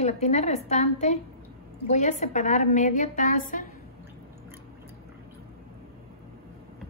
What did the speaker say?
Gelatina restante voy a separar media taza.